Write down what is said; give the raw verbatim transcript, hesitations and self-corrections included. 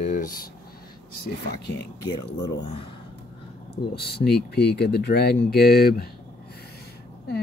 See if I can't get a little, little sneak peek of the Dragon Gob.